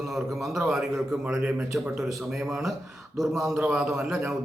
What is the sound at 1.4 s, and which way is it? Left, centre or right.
Speech, right.